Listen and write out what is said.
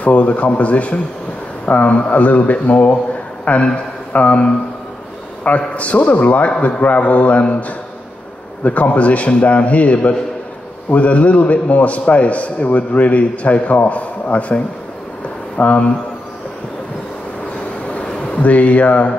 For the composition, a little bit more. And I sort of like the gravel and the composition down here, but with a little bit more space, it would really take off, I think. The